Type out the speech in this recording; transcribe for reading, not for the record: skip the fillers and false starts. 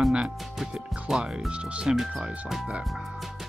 Run that with it closed or semi-closed like that.